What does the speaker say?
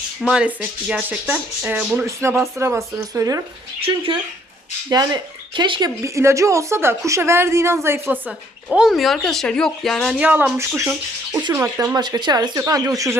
Maalesef ki gerçekten bunu üstüne bastıra bastıra söylüyorum. Çünkü yani keşke bir ilacı olsa da kuşa verdiğin an zayıflasa. Olmuyor arkadaşlar, yok yani hani yağlanmış kuşun uçurmaktan başka çaresi yok. Anca uçuracaksın.